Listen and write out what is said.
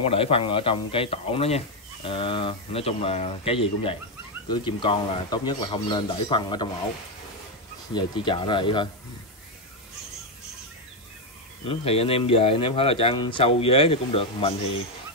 Có để phân ở trong cái tổ nó nha. Nói chung là cái gì cũng vậy, cứ chim con là tốt nhất là không nên để phân ở trong ổ. Giờ chỉ chờ nó vậy thôi. Thì anh em về anh em phải là cho ăn sâu dế thì cũng được, mình thì.